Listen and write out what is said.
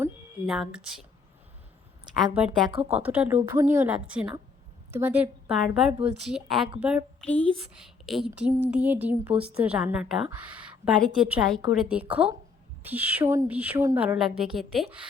লাগছে। একবার দেখো কতটা লোভনীয় লাগছে না? তোমাদের বারবার বলছি, একবার প্লিজ এই ডিম দিয়ে ডিম পোস্ত রান্নাটা বাড়িতে ট্রাই করে দেখো, ভীষণ ভীষণ ভালো লাগবে খেতে।